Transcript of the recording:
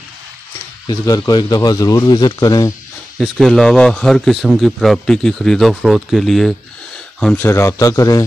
इस घर को एक दफ़ा ज़रूर विज़िट करें। इसके अलावा हर किस्म की प्रॉपर्टी की ख़रीदो फ़रोख्त के लिए हमसे राब्ता करें।